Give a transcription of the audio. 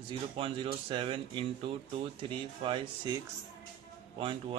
0.07 into 2356.1.